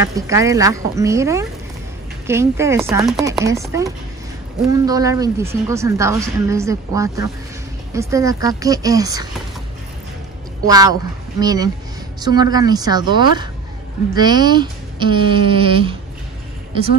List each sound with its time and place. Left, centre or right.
0.0 s a woman's voice: centre
10.6 s a woman's voice: centre